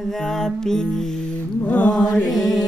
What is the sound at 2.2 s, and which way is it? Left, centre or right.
Mantra, centre.